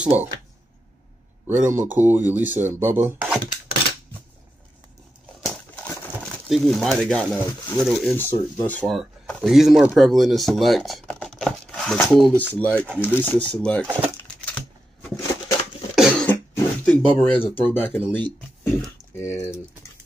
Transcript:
Slow. Riddle, McCool, Yulisa, and Bubba. I think we might have gotten a Riddle insert thus far, but he's more prevalent in Select. McCool is Select. Yulisa Select. I think Bubba has a throwback in Elite. And